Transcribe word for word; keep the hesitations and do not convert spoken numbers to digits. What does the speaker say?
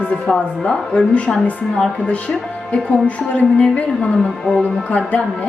Kızı Fazıla, ölmüş annesinin arkadaşı ve komşuları Münevver Hanım'ın oğlu Mukaddem'le.